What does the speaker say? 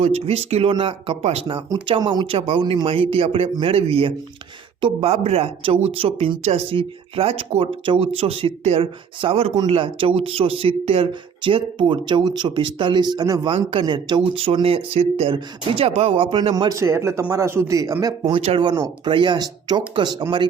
રોજ 20 કિલોના કપાસના ઊંચામાં ઊંચા ભાવની માહિતી આપણે મેળવીએ તો બાબરા 1485, રાજકોટ 1470, સાવરકુંડલા 1470, જેતપુર 1445 અને વાંકાનેર 1470. બીજા ભાવ આપણને મળશે એટલે તમારા સુધી અમે પહોંચાડવાનો પ્રયાસ ચોક્કસ અમારી.